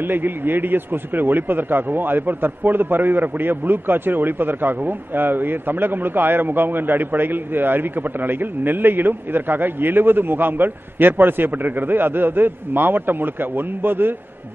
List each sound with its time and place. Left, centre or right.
0.0 s a man's voice: right